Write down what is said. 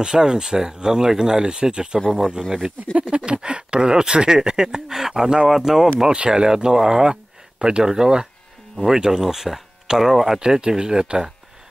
Саженцы за мной гнали сети, чтобы морду набить. Продавцы. Она у одного молчали, одного, ага, подергала, выдернулся. Второго, а третий это.